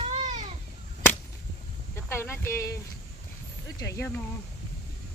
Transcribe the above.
Cov taws no ces wb tseem yog mus.